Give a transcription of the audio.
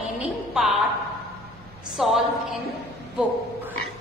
Remaining part solve in book.